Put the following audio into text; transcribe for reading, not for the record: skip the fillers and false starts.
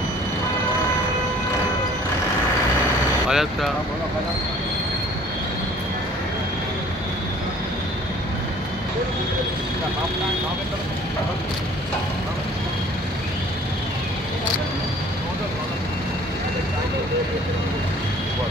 Olha só.